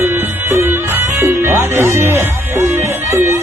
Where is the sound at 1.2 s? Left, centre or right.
Right.